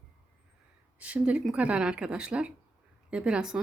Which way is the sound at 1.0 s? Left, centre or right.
Centre.